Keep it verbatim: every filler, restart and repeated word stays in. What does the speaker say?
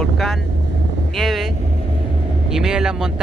Volcán, nieve y miren las montañas.